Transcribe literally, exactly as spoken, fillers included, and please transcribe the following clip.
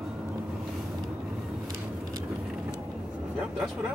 Yep, that's what I.